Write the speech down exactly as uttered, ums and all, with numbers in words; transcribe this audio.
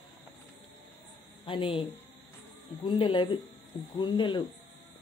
అని గుండెలు గుండెలు.